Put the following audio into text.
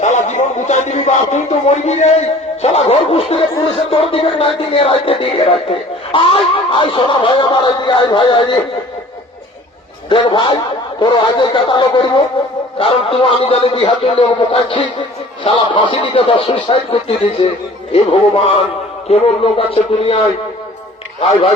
শালা জীবন গুছাই দিবি বা তুই তো মরবি রে। শালা ঘর ঘুষ থেকে পুলিশে তোর দিকে নাই দিনে রাইতে দিনে রাইতে। আয় আয় সোনা ভাই আমার, এইদিকে আয় ভাই, আয়। দেখ ভাই, তোর আগে কাটালো করবো, কারণ তুই আমি জানি বিহার জন্য বোকাচ্ছি। শালা ফাঁসি দিতে তো সুইসাইড করতে দিয়েছে। হে ভগবান, কেমন লোক আছে দুনিয়ায়। আয় ভাই।